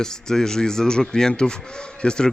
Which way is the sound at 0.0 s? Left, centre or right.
Centre.